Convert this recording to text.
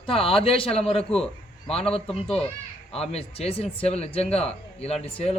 ఆదేశాల మేరకు మానవత్వంతో ఆమె చేసిన సేవలు నిజంగా ఇలాంటి సేవలు.